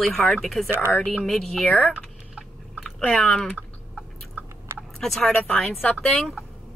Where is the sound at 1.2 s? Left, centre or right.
Centre.